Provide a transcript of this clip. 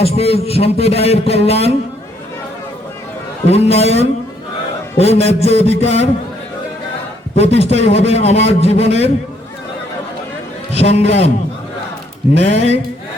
সম্প্রদায়ের কল্যাণ, উন্নয়ন ও ন্যায্য অধিকার প্রতিষ্ঠাই হবে আমার জীবনের সংগ্রাম। ন্যায়।